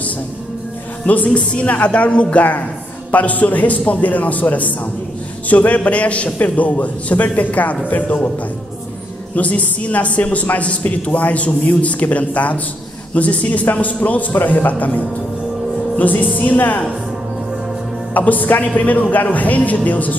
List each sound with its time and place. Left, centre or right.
1.0 s a man's voice: left
9.3 s a man's voice: left
16.0 s speech: left
18.1 s speech: left